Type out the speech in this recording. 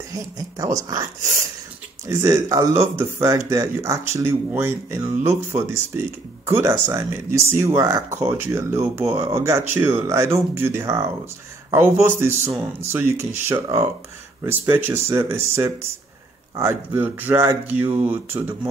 Dang, man, that was hot. He said, I love the fact that you actually went and looked for this pic. Good assignment. You see why I called you a little boy. Oga, chill. I don't build the house. I will post it soon so you can shut up. Respect yourself, except I will drag you to the